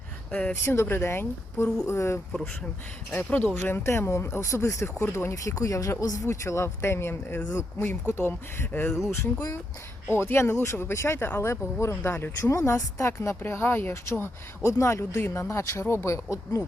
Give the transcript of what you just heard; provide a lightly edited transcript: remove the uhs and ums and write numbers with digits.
Всім добрий день. Порушуємо. Продовжуємо тему особистих кордонів, яку я вже озвучила в темі з моїм котом Лушенькою. От я не Луша, вибачайте, але поговоримо далі. Чому нас так напрягає, що одна людина, наче робить одну